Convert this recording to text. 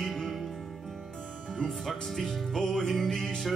Du fragst dich, wohin die